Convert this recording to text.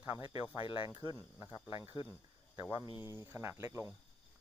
ทำให้เปลวไฟแรงขึ้นนะครับ แรงขึ้น แต่ว่ามีขนาดเล็กลง